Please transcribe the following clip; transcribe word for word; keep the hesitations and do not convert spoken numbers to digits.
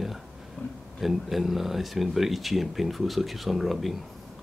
Yeah, and, and uh, it's been very itchy and painful, so keeps on rubbing.